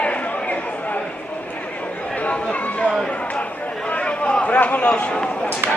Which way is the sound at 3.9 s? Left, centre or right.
Left.